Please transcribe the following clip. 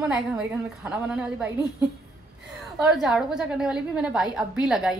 बनाएगा, हमारे घर में खाना बनाने वाली बाई नहीं है। और झाड़ू पोछा करने वाली भी मैंने बाई अब भी लगाई।